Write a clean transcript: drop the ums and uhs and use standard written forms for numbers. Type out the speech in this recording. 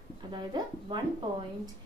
അതായത് 1.